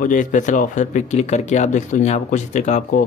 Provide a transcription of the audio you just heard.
जो special offer पर click करके आप देख सकते हो यहाँ पर कुछ इस तरह का आपको।